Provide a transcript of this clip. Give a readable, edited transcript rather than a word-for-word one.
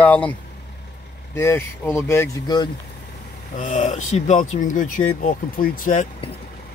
Problem. Dash, all the bags are good. Seat belts are in good shape, all complete set.